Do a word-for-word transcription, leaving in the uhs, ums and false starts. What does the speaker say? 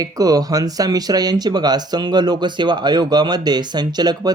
एक हंसा मिश्रा यांची बघा संघ लोकसेवा आयोगामध्ये संचालकपदी.